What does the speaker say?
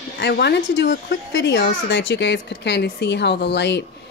I wanted to do a quick video so that you guys could kind of see how the light